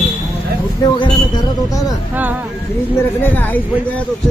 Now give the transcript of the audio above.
घुटने वगैरह में दर्द होता है ना, फ्रिज में रखने का, आइस बन जाएगा तो उससे।